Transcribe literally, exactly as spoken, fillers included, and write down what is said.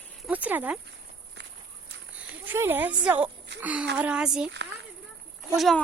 O sırada şöyle size o arazi kocaman.